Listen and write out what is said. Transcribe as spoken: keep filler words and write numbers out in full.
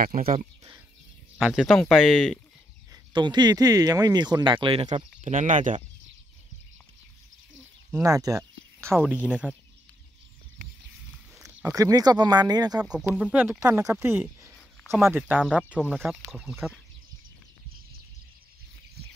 ดักนะครับ อาจจะต้องไป ตรงที่ที่ยังไม่มีคนดักเลยนะครับฉะนั้นน่าจะ น่าจะเข้าดีนะครับ เอาคลิปนี้ก็ประมาณนี้นะครับขอบคุณเพื่อนๆทุกท่านนะครับที่เข้ามาติดตามรับชมนะครับขอบคุณครับ